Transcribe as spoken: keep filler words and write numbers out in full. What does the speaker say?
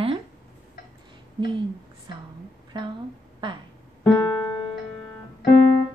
หนึ่ง สอง พร้อม ไป